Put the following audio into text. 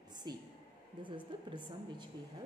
See, this is the prism which we have.